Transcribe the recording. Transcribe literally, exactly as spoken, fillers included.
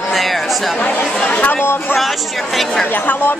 There, so How long? Cross your finger. Yeah, how long?